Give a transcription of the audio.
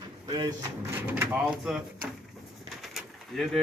5, 6, 7.